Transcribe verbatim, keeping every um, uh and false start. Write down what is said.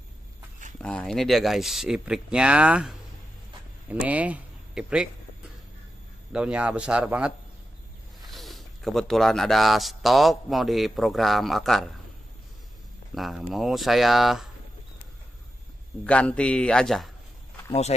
Nah, ini dia guys, ipriknya. Ini iprik, daunnya besar banget. Kebetulan ada stok mau di program akar. Nah, mau saya ganti aja. Mau saya